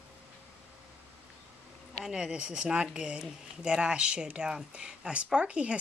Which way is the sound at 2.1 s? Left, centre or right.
Centre.